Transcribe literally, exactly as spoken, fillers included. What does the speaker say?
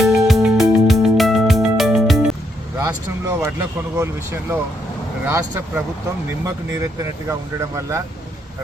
రాష్ట్రంలో వడ్ల కొనుగోలు విషయంలో రాష్ట్ర ప్రభుత్వం నిమ్మకు నీరెత్తినట్టుగా ఉండడం వల్ల.